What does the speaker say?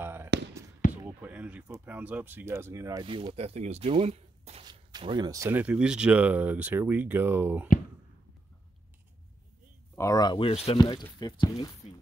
So we'll put energy foot-pounds up so you guys can get an idea what that thing is doing. We're gonna send it through these jugs. Here we go. All right, we are stepping back to 15 feet.